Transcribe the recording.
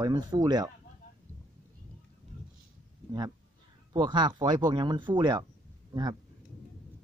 อยมันฟูแล้ว นี่ครับ พวกฮากฝอยพวกหยังมันฟูแล้ว นะครับ